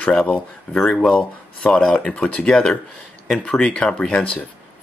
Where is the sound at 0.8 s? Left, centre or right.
Centre.